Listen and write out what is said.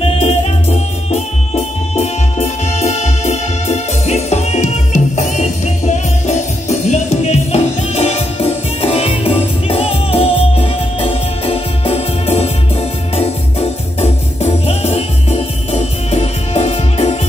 Amor. Y fueron los desengaños los que mataron mi ilusión.